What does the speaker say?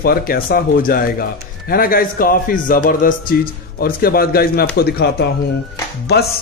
फर कैसा हो जाएगा, है ना गाइज, काफी जबरदस्त चीज। और इसके बाद गाइज मैं आपको दिखाता हूँ बस।